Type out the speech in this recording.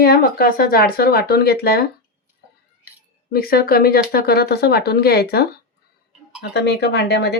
या मका असा जाडसर वाटून घेतला आहे. मिक्सर कमी जास्त करत असं वाटून घ्यायचं. आता मी एका भांड्यामध्ये.